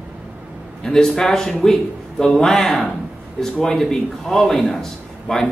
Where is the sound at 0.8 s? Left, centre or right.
Centre.